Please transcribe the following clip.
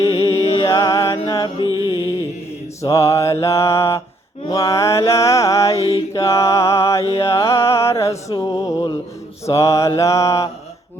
ইয়া নবী সালাম আলাইকা, ইয়া রাসূল সালাম।